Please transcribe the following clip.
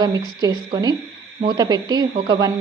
mix చేసుకొని మూత పెట్టి ఒక 1